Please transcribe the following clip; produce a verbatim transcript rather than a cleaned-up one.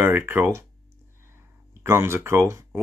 Very cool. Guns are cool.